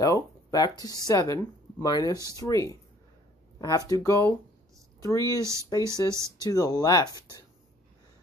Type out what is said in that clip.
So back to 7 minus 3. I have to go 3 spaces to the left.